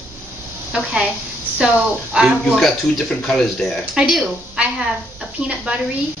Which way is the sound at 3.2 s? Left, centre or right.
Centre.